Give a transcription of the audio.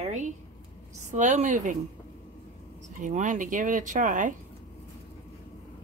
Very slow moving. So if you wanted to give it a try.